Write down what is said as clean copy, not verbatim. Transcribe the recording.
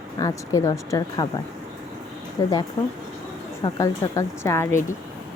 আজকে 10টার খাবার। তো দেখো সকাল সকাল চা রেডি।